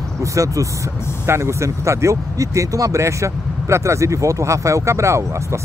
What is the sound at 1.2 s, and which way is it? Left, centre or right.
Speech, right.